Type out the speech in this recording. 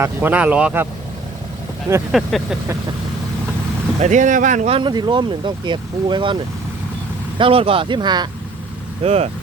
หัวหน้าล้อครับ ไปเที่ยวในบ้านก่อนมันสิล้มนี่ต้องเกียดปูไว้ก่อนนี่ จ้างรถก่อน15เออ